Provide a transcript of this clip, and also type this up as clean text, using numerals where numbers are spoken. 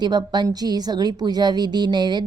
बाप्पांची सगळी पूजा विधी, नैवेद्य.